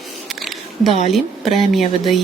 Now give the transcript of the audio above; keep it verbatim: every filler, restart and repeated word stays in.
Далі премія видає.